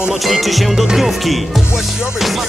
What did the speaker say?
Ponoć liczy się do dniówki.